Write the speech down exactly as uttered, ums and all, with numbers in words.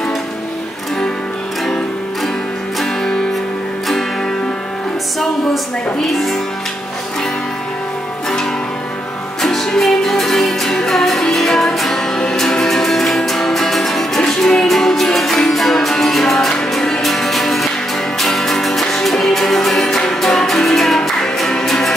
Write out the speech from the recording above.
The song goes like this.